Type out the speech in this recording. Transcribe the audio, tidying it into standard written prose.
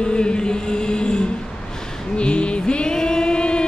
Не.